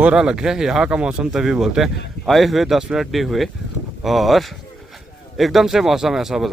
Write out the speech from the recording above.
और अलग है यहाँ का मौसम, तभी बोलते हैं आए हुए 10 मिनट नहीं हुए और एकदम से मौसम ऐसा बदल।